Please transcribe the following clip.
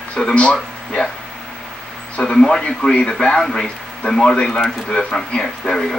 So the more, yeah. So the more you create the boundaries, the more they learn to do it from here. There we go.